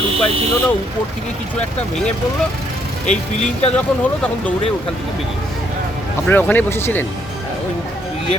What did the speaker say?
উপায় ছিল না, উপর থেকে কিছু একটা ভেঙে পড়লো। এই ফিলিংটা যখন হলো তখন দৌড়ে ওখান থেকে বেরিয়ে এসেছি। আপনারা ওখানেই বসেছিলেন? হ্যাঁ, ওই ইয়ে।